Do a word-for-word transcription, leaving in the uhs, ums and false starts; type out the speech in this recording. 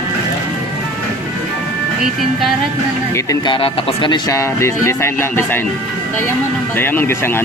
eighteen karat na na. eighteen karat tapos kani siya design lang, design. Diamond ang bato. Diamond gyud siya nga.